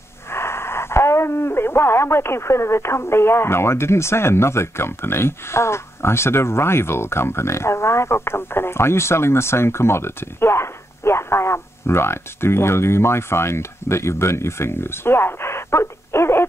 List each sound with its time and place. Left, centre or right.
0.3 s speech: left